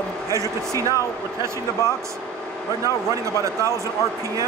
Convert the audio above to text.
As you can see now, we're testing the box. Right now, running about 1,000 RPM.